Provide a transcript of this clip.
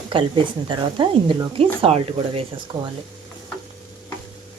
కలిపేసిన తర్వాత ఇందులోకి సాల్ట్ కూడా వేసేసుకోవాలి.